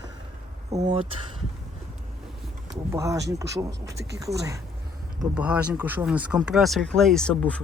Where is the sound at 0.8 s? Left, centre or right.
Right.